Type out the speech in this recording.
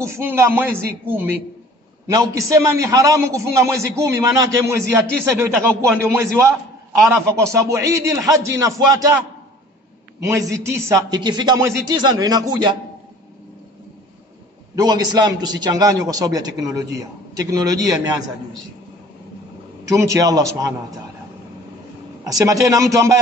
Kufunga mwezi 10, na ukisema ni haramu kufunga mwezi 10, maanake mwezi ya 9 ndio itakayokuwa ndio mwezi wa Arafa, kwa sababu Eid al-Hajj inafuata mwezi 9. Ikifika mwezi 9 ndio inakuja. Ndugu wa Kiislamu, tusichanganywe kwa sababu ya teknolojia. Teknolojia imeanza juzi. Tumche Allah Subhanahu wa Ta'ala. Asema tena mtu ambaye